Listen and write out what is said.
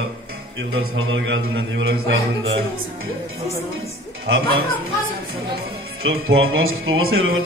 Eldor Sardorga oldindan, nevarangiz oldinda. Hammamiz shu tug'ilgan kuningiz qutlug' bo'lsin.